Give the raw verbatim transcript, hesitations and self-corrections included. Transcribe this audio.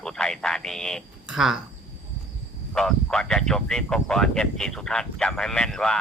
อุทัยธานี ค่ะ ก็ก่อนจะจบนี้ก็ขอ FC ทุกท่านจำให้แม่นว่า